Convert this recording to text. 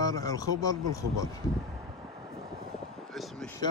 شارع الخبر بالخبر، اسم الشارع.